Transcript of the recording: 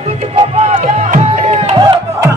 तुझको।